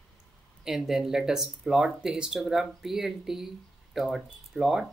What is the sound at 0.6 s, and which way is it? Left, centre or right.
Speech, centre.